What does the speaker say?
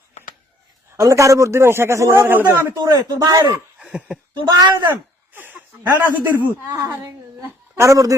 আপনি কারো ভোট দিবেন, শেখ হাসিনা? তোরে ভোট দেব আমি, তোরে, তোর বাইরে, তোর বাইরে দেন। হ্যাঁ, আছে ভোট। কারো ভোট দিবেন?